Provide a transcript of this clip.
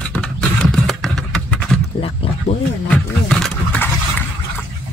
Lật một bữa là lật bữa.